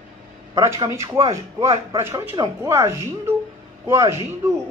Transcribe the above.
Praticamente não, coagindo.